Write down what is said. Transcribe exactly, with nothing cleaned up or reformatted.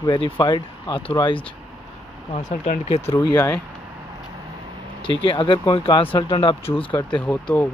Verified authorised consultant के through ही आएँ, ठीक है। अगर कोई कंसल्टेंट आप चूज़ करते हो तो।